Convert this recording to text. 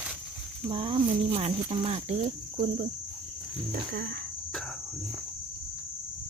ว้า มื้อนี้หมานเห็ดน้ำหมากเด้อ คุณเบิ่ง ตะกร้า ขาวเลย